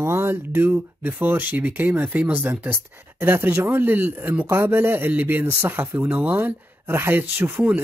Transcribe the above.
Do before she became a famous dentist؟ إذا ترجعون للمقابلة اللي بين الصحفي ونوال راح تشوفون.